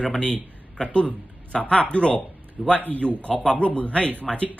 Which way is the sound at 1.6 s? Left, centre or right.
Left.